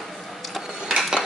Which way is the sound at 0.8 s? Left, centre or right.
Centre.